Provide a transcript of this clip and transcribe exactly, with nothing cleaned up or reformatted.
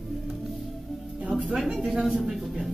Actualmente ya no se puede copiar.